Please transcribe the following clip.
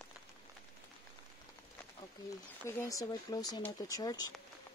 Okay guys, so we're closer now to church.